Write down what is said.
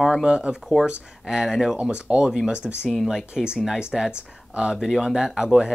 Karma, of course, and I know almost all of you must have seen like Casey Neistat's video on that. I'll go ahead